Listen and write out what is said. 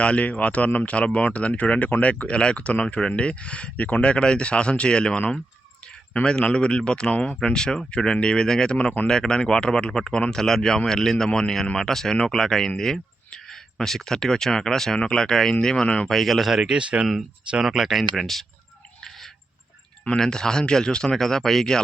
గాలి వాతావరణం చాలా బాగుంటుందని చూడండి. కొండ ఎలా ఎక్కుతున్నాం చూడండి. ఈ కొండ ఎక్కడైతే సాహసం చేయాలి మనం. మేమైతే నలుగురు వెళ్ళిపోతున్నాము ఫ్రెండ్స్. చూడండి, ఈ విధంగా అయితే మనం కొండ ఎక్కడానికి వాటర్ బాటిల్ పట్టుకున్నాం. తెల్లారుజాము early in the morning అనమాట. 7 o'clock అయింది. మనం 6:30కి వచ్చాము అక్కడ. 7 o'clock అయింది. మనం పైకి వెళ్ళేసరికి 7 o'clock అయింది ఫ్రెండ్స్. మనం ఎంత సాహసం చేయాలి చూస్తున్నాం కదా పైకి.